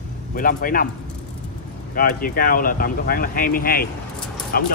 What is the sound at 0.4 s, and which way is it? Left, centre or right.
Speech, left.